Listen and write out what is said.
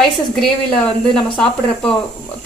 Spices கிரேவியில் வந்து நம்ம சாப்பிட்றப்போ.